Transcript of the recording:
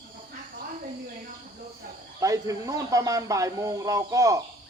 ไปถึงโน่นประมาณบ่ายโมงเราก็